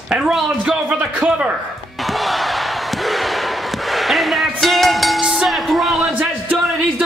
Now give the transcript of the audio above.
And Rollins going for the cover. And that's it! Seth Rollins has done it! He's